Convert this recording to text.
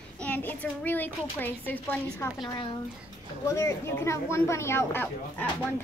And it's a really cool place. There's bunnies hopping around. Well, you can have one bunny out at one